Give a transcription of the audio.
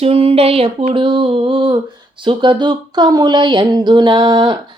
చుండెయపుడు సుఖదుఖముల యందున.